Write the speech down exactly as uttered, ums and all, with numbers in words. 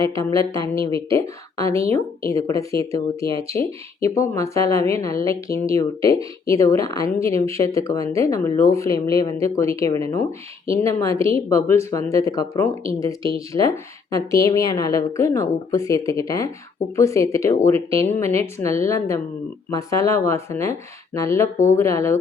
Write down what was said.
Tumbler தண்ணி விட்டு அதையும் இது கூட சேர்த்து ஊற்றியாச்சு. இப்போது மசாலாவையும் நல்லா கிண்டி விட்டு இதை ஒரு அஞ்சு நிமிஷத்துக்கு வந்து நம்ம லோ ஃப்ளேம்லேயே வந்து கொதிக்க விடணும். இந்த மாதிரி பபுள்ஸ் வந்ததுக்கப்புறம் இந்த ஸ்டேஜில் நான் தேவையான அளவுக்கு நான் உப்பு சேர்த்துக்கிட்டேன். உப்பு சேர்த்துட்டு ஒரு டென் மினிட்ஸ் நல்லா அந்த மசாலா வாசனை நல்லா போகிற அளவுக்கு.